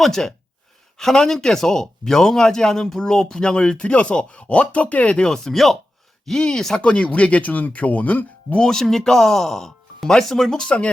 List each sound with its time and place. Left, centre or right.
0.0 s a man's voice: centre
6.8 s speech: left
8.5 s a man's voice: centre